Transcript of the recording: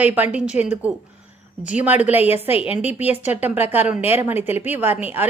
పండించేందుకు G Madugula SI NDPS చట్టం ప్రకారం నేరమని తెలిపి వారిని